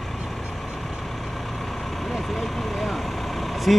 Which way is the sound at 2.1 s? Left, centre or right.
Centre.